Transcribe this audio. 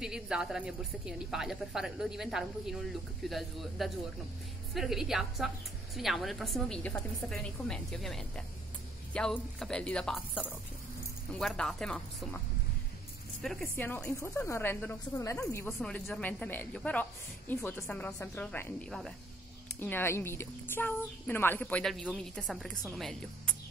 Utilizzata la mia borsettina di paglia per farlo diventare un pochino un look più da giorno. Spero che vi piaccia, ci vediamo nel prossimo video, fatemi sapere nei commenti ovviamente. Ciao, capelli da pazza proprio. Non guardate, ma insomma, spero che siano, in foto non rendono, secondo me dal vivo sono leggermente meglio, però in foto sembrano sempre orrendi, vabbè, in video. Ciao! Meno male che poi dal vivo mi dite sempre che sono meglio.